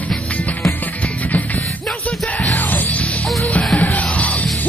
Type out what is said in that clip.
No.